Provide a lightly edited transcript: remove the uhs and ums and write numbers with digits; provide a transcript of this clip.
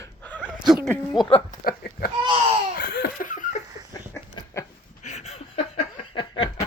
좀비 뭐라.